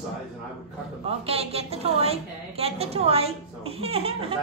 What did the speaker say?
Size, and I would cut them. Okay, get the toy. Okay. Get the toy. So.